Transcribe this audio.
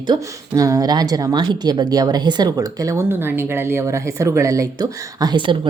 ರಾಜರ ಮಾಹಿತಿಯ ಬಗ್ಗೆ, ಅವರ ಹೆಸರುಗಳು, ಕೆಲವೊಂದು ನಾಣ್ಯಗಳಲ್ಲಿ ಅವರ ಹೆಸರುಗಳೆಲ್ಲ ಇತ್ತು. ಆ ಹೆಸರುಗಳು.